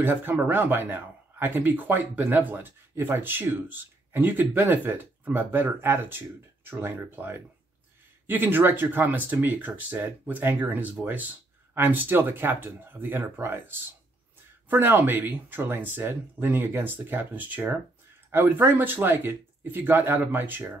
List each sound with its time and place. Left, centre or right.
0.0 s speech: right